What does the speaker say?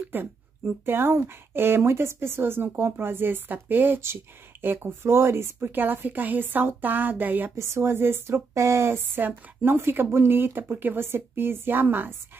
Então, muitas pessoas não compram, às vezes, tapete com flores, porque ela fica ressaltada e a pessoa, às vezes, tropeça, não fica bonita porque você pisa e amassa.